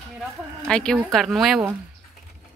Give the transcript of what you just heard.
Hay que buscar nuevo.